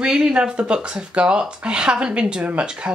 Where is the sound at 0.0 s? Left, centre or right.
Right.